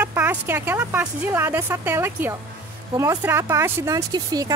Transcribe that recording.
Parte, que é aquela parte de lá dessa tela aqui, ó. Vou mostrar a parte de onde que fica.